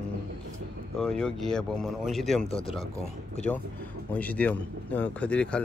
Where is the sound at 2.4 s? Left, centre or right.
Left.